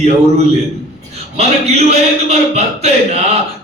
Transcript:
ఎవరూ లేదు. మనకి విలువైంది మన భర్త అయినా.